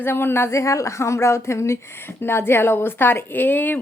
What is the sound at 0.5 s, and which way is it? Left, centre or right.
Speech, left.